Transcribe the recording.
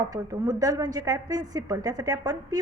वापरतो. मुद्दल म्हणजे काय? प्रिन्सिपल. त्यासाठी आपण पी.